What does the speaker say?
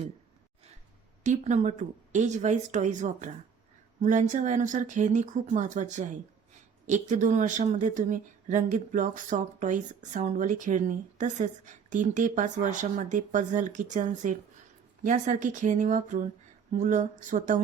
Tip number 2, age wise toys वापरा. मुलांच्या वयानुसार खेळणी खूप महत्त्वाची आहे. 1 ते 2 वर्षामध्ये तुम्ही रंगीत blocks, soft toys, साऊंडवाली खेळणी, तसेच 3 ते 5 वर्षामध्ये puzzle, kitchen set यासारखी खेळणी वापरून मुलं स्वतःहून.